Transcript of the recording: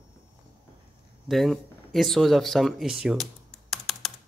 Then it shows up some issue.